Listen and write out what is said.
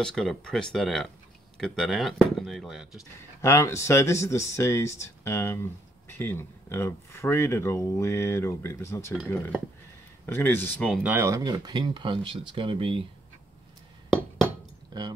Just got to press that out. Get that out, get the needle out. So this is the seized pin. And I've freed it a little bit, but it's not too good. I was going to use a small nail. I haven't got a pin punch that's going to be.